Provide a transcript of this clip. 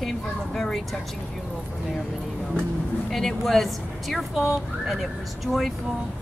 Came from a very touching funeral for Mayor Menino. And it was tearful and it was joyful.